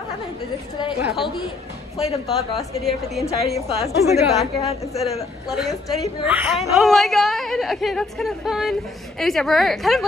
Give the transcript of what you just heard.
What happened in physics today? Colby played a Bob Ross video for the entirety of class just in the background instead of letting us study for our final. Oh my god. Okay, that's kind of fun. Anyways, yeah, we're kind of